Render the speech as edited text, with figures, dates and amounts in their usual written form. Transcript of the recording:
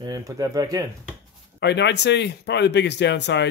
And put that back in. All right, now I'd say probably the biggest downside